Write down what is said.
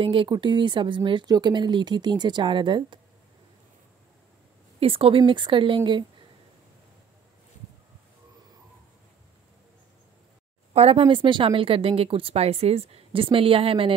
देंगे कुटी हुई सब्ज़ मिर्च जो कि मैंने ली थी 3 से 4 अदद, इसको भी मिक्स कर लेंगे। और अब हम इसमें शामिल कर देंगे कुछ स्पाइसेस, जिसमें लिया है मैंने।